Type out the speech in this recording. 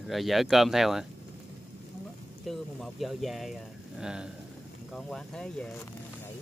Rồi dở cơm theo hả? Trưa 11 giờ về à. Con qua thế về nghỉ.